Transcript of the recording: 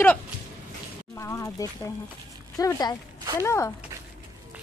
चलो वहाँ देख रहे हैं। चलो बेटा चलो।